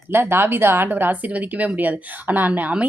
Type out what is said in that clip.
இல்ல, தாவீதை ஆண்டவர் ஆசீர்வதிக்கவே முடியாது. ஆனா.